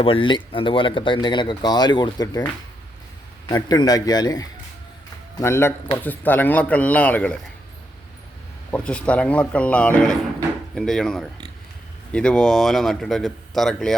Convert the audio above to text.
വള്ളി അതുപോലൊക്കെ എന്തെങ്കിലുമൊക്കെ കാല് കൊടുത്തിട്ട് നട്ടുണ്ടാക്കിയാൽ നല്ല കുറച്ച് സ്ഥലങ്ങളൊക്കെ ഉള്ള ആളുകൾ എന്ത് ചെയ്യണമെന്നറിയാം, ഇതുപോലെ നട്ടിട്ട് ഇത്ര ക്ലിയർ.